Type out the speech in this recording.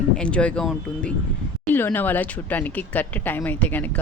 ఎంజాయ్గా ఉంటుంది. ఈ లోనావాలా చూడటానికి కరెక్ట్ టైం అయితే కనుక.